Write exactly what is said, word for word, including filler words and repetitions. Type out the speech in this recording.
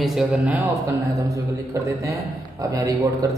इसे क्या करना है, ऑफ करना है, तो हम इसे क्लिक कर देते हैं। आप यहाँ रिबूट कर।